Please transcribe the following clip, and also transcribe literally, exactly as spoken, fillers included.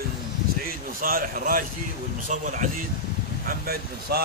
سعيد بن صالح الراشدي والمصور العزيز محمد بن صالح.